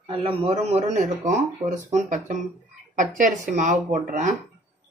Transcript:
நல்லா மொறு மொறுன்னு இருக்கும். ஒரு ஸ்பூன் பச்சரிசி மாவு போடுறேன்.